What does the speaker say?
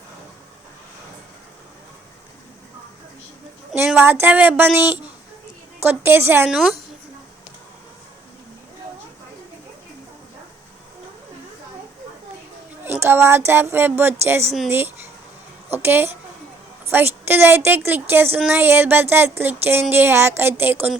నేను WhatsApp web అని కొట్టేశాను. ఇంకా వాట్సాప్ వెబ్ వచ్చేసింది. ఓకే, ఫస్ట్ అయితే క్లిక్ చేస్తున్నా, ఏది పడితే అది క్లిక్ చేయండి. హ్యాక్ అయితే కొన్ని.